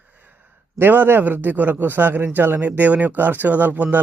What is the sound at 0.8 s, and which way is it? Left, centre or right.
A man's voice, right.